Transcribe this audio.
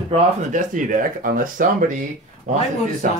Draw from the Destiny deck unless somebody wants to do something.